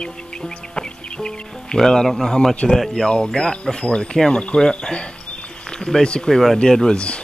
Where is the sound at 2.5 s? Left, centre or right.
Left.